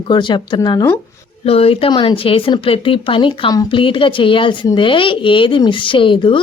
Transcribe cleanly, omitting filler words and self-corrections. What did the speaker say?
కూడా చెప్తున్నాను. లోహిత మనం చేసిన ప్రతి పని కంప్లీట్గా చేయాల్సిందే, ఏది మిస్ చేయదు.